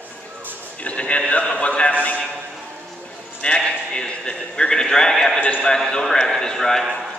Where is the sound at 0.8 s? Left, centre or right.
Left.